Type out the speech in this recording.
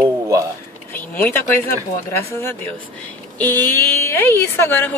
Boa. Vem muita coisa boa, graças a Deus. E é isso, agora eu vou